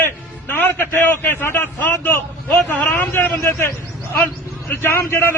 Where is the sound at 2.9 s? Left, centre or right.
Left.